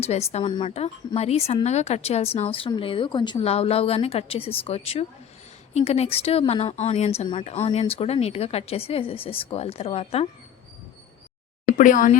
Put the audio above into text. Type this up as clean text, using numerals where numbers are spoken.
వేస్తామన్నమాట. మరీ సన్నగా కట్ చేయాల్సిన అవసరం లేదు, కొంచెం లావు లావుగానే కట్ చేసేసుకోవచ్చు. ఇంకా నెక్స్ట్ మనం ఆనియన్స్ అనమాట. ఆనియన్స్ కూడా నీట్గా కట్ చేసి వేసేసేసుకోవాలి. తర్వాత ఇప్పుడు ఈ ఆనియన్.